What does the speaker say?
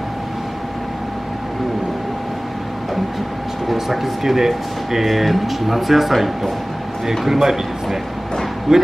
ちょっとこの先付けで、ちょっと夏野菜と、車エビですね。上。